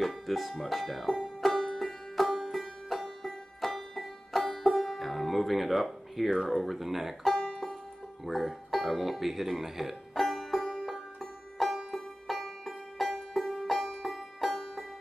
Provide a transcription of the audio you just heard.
Get this much down. And I'm moving it up here over the neck where I won't be hitting the head.